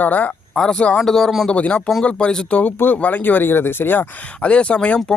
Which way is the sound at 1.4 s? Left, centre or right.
Centre.